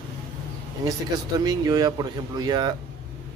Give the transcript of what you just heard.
En este caso también yo ya, por ejemplo, ya